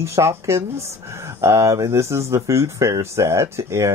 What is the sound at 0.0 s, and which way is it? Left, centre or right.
Speech, right.